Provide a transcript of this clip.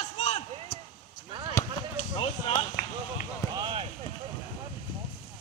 No, it's not.